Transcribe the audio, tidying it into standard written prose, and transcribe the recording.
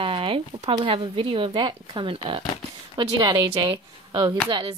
We'll probably have a video of that coming up. What you got, AJ? Oh, he's got this.